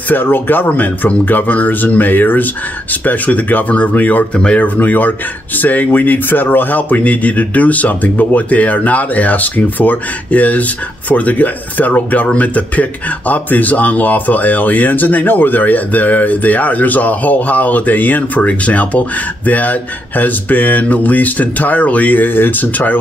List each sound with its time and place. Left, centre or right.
0.1 s speech: left
4.4 s speech: left
4.7 s speech: left